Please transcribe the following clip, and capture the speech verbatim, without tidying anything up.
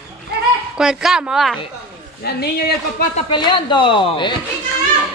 Con el cama, va. La niña y el papá están peleando. ¿Eh?